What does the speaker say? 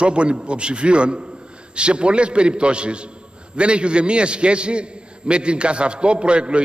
Υποψηφίων σε πολλές περιπτώσεις δεν έχει ουδεμία σχέση με την καθ' αυτό προεκλογική.